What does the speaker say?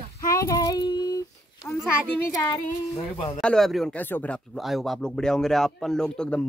Hi guys, हम शादी में जा रहे हैं। हेलो एवरीवन, कैसे हो फिर आप? I hope आप लोग बढ़िया होंगे। अपन लोग तो एकदम।